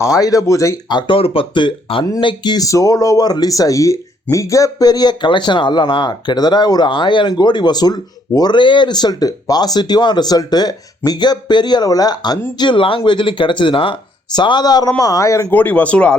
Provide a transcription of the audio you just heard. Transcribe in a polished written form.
ஆயுத பூஜை அக்டோபர் 10 அன்னைக்கு சோலோவாக ரிலீஸ் ஆகி மிகப்பெரிய கலெக்ஷன் அல்லனா கிட்டத்தட்ட ஒரு 1000 கோடி வசூல். ஒரே ரிசல்ட்டு, பாசிட்டிவான ரிசல்ட்டு மிகப்பெரிய அளவில் 5 லாங்குவேஜ்லையும் கிடச்சிதுன்னா சாதாரணமாக 1000 கோடி வசூல்.